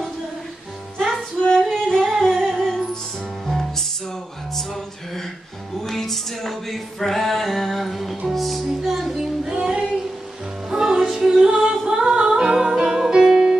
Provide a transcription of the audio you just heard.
That's where it ends. So I told her we'd still be friends. And then we made our true love vow.